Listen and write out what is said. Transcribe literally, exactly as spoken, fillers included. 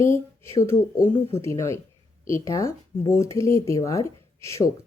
শুধু অনুভূতি নয়, এটা বদলে দেওয়ার শক্তি।